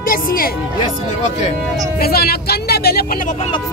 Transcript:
Bien signé. Bien signé, ok. Nazala na kanda ebele mpona papa.